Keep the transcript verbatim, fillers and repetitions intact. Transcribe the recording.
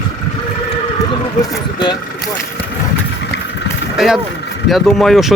Будемо робити У З Д. Я, я думаю, що.